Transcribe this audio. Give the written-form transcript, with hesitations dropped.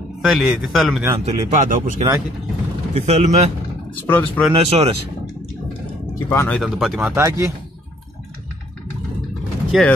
Τη θέλουμε την Ανατολή πάντα, όπως και να έχει. Τη θέλουμε τις πρώτες πρωινές ώρες. Εκεί πάνω ήταν το πατηματάκι. Και